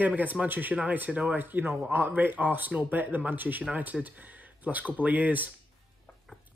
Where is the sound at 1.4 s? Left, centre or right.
Right.